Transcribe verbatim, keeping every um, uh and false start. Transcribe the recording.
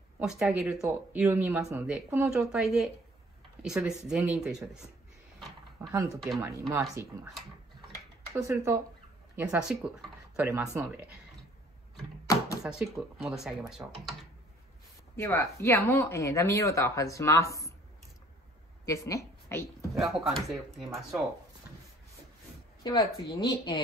押してあげると緩みますので、この状態で一緒です。前輪と一緒です。反時計回りに回していきます。そうすると優しく取れますので、優しく戻してあげましょう。では、ギアも、えー、ダミーローターを外します。ですね。はい。これは保管しておきましょう。では次に、えー